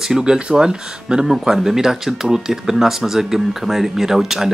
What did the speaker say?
ሲሉ ገልጸዋል። ምንም እንኳን በሜዳችን ጥሩ ውጤት ብናስመዘግብም ከሜዳ ውጭ ያለ